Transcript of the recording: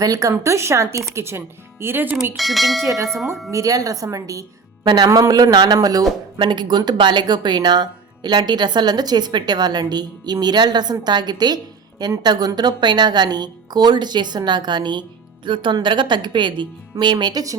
Welcome to Shanti's kitchen. ఈరోజు మీకు చూపించే రసము మిరియాల రసం అండి. మన అమ్మమ్మలు నానమ్మలు మనకి గొంతు బాలేకపోయినా ఇలాంటి రసాలంతా చేసి పెట్టేవాళ్ళండి. ఈ మిరియాల రసం తాగితే ఎంత గొంతు నొప్పి అయినా కానీ, కోల్డ్ చేస్తున్నా కానీ తొందరగా తగ్గిపోయేది. మేమైతే.